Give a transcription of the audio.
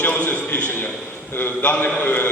Почалося збільшення даних.